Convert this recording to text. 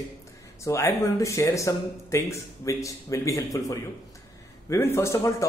So I am going to share some things which will be helpful for you. We will first of all talk